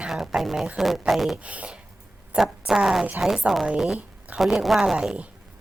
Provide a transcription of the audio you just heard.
ทางไปไหมเคยไป จับจ่ายใช้สอยเขาเรียกว่าอะไร